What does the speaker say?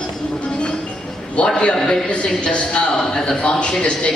What we are witnessing just now as the function is taking